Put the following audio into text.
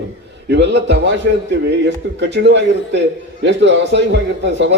ಇವೆಲ್ಲ ತಮಾಷೆ ಅಂತೀವಿ, ಎಷ್ಟು ಕಠಿಣವಾಗಿರುತ್ತೆ, ಎಷ್ಟು ಅಸಹ್ಯವಾಗಿರ್ತದೆ ಸಮಾಜ.